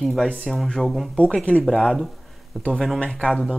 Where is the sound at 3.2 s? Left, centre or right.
Centre.